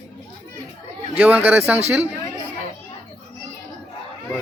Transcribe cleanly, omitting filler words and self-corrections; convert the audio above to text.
जेवण करायला सांगशील?